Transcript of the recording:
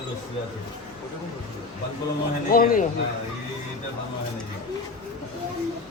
বানকলম হয়। এটা বানানো হয়।